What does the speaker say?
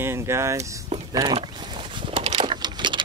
In, guys. Dang.